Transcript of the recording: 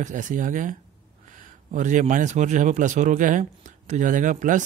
ऐसे ही आ गया है, और ये -4 जो है वो +4 हो गया है, तो ये आ जाएगा प्लस।